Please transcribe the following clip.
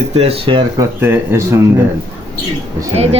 Share করতে শুনবেন। এই যে।